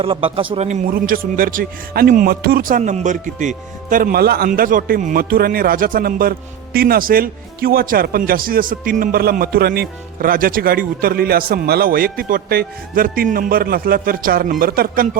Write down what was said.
बकासूर आणि मुरुमच्या सुंदरची आणि मथुरचा नंबर किती? तर मला अंदाज वाटते मथुर आणि राजाचा नंबर 3 असेल किंवा 4, पण जास्तीत जास्त 3 नंबरला मथुर आणि राजाची गाडी उतरलेली असं मला वैयक्तिक वाटतंय. जर 3 नंबर नसला तर 4 नंबर तर कन्फर्म.